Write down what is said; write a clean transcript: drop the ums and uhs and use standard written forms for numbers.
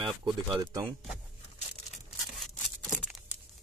मैं आपको दिखा देता हूँ।